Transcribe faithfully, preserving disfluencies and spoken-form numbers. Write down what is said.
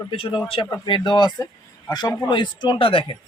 পেছনে হচ্ছে আপনার প্লেট দেওয়া আছে। আর সম্পূর্ণ স্টোনটা দেখেন।